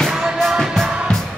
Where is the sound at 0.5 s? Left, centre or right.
Centre.